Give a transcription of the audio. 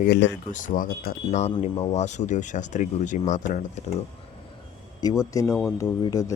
ಎಲ್ಲರಿಗೂ ಸ್ವಾಗತ. ನಾನು ನಿಮ್ಮ ವಾಸುದೇವ್ ಶಾಸ್ತ್ರಿ ಗುರುಜಿ ಮಾತನಾಡ್ತಿರೋದು. ಇವತ್ತಿನ ಒಂದು ವಿಡಿಯೋದಲ್ಲಿ.